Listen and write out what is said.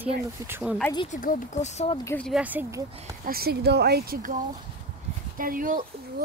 The end of each one. I need to go because someone gives me a signal. I need to go. Then you'll.